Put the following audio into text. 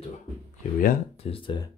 Here we are. This is the